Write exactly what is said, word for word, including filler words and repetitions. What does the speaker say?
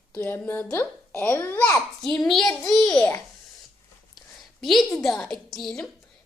Duyamadım. Evet, yirmi yedi. Bir yedi daha ekleyelim.